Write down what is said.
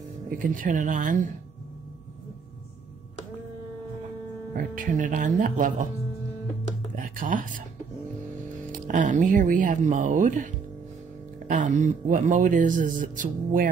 You can turn it on or turn it on that level. Back off. Here we have mode. What mode is, is it's where